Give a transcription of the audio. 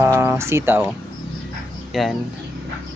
Sitaw. Yan.